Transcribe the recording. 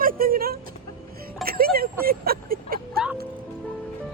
아니라 그냥 미만이.